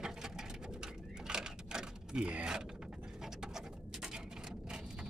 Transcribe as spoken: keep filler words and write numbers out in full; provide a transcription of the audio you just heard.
Yeah.